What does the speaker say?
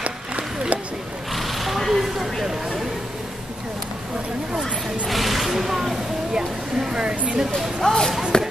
I think it was actually the rally because yeah, or in the.